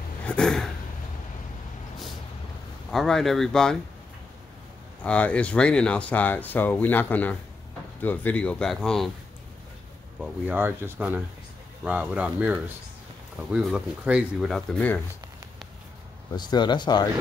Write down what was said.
All right, everybody. It's raining outside, so we're not going to do a video back home. But we are just going to ride with our mirrors, because we were looking crazy without the mirrors. But still, that's all right.